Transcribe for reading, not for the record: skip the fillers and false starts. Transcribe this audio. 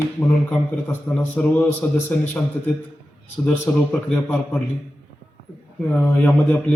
म्हणून काम करत असताना सर्व सदस्यांनी शांततेत सदर सर्व प्रक्रिया पार पाडली. यामध्ये आपले.